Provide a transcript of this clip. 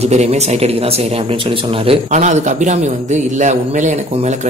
பேரையுமே சைட் அடிக்க தான் செய்றேன் அப்படின்னு சொல்லி சொன்னாரு. ஆனா அதுக்கு அபிராமி வந்து இல்ல உண்மையிலே எனக்கு உன் மேல